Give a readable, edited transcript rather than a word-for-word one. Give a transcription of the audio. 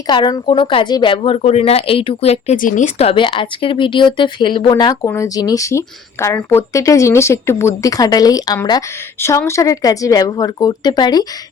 কারণ কোনো কাজে ব্যবহার করি না এইটুকু একটা জিনিস। তবে আজকের ভিডিওতে ফেলবো না কোনো জিনিসই, কারণ প্রত্যেকটা জিনিস একটু বুদ্ধি খাটালেই আমরা সংসারের কাজে ব্যবহার করতে পারি।